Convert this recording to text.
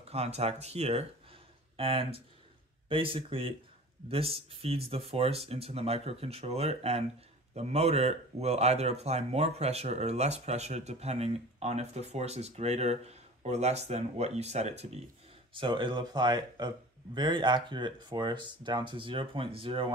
Contact here, and basically this feeds the force into the microcontroller, and the motor will either apply more pressure or less pressure depending on if the force is greater or less than what you set it to be. So it'll apply a very accurate force down to 0.01